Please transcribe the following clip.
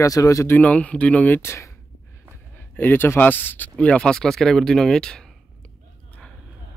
কাছে রয়েছে 2 নং ইট। এই হচ্ছে first class category 2 নং ইট।